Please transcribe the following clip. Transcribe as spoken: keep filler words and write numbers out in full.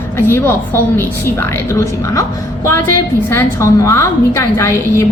အရေးပေါ်ဖုန်းတွေရှိပါတယ်သူတို့ရှိမှာနော်။ 화재 비상 전화 မီးတိုင်ကြားရေးအရေး